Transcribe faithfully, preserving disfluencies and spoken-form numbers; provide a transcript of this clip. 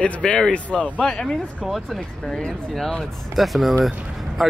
It's very slow, but I mean, it's cool. It's an experience, you know. It's definitely. All right.